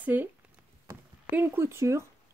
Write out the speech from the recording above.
C'est une couture.